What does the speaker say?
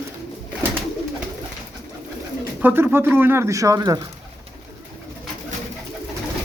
Patır patır oynar dişi abiler.